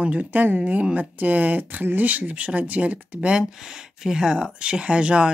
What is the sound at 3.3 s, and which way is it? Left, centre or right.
Speech, centre.